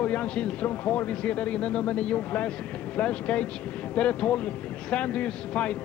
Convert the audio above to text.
Örjan Kihlström kvar. Vi ser där inne nummer 9 Flash Cage. Där är 12 Sandys Fight.